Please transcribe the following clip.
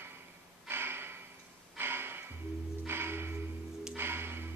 (no speech)